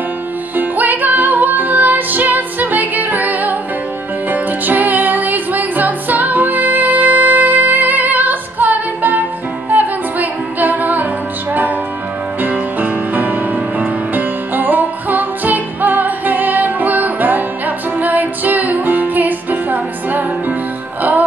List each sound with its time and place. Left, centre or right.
0.6 s music: right
12.4 s music: right